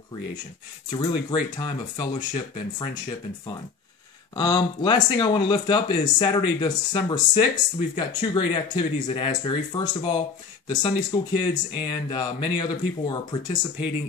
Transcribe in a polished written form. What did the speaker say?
Creation. It's a really great time of fellowship and friendship and fun. Last thing I want to lift up is Saturday, December 6th. We've got two great activities at Asbury. First of all, the Sunday school kids and many other people are participating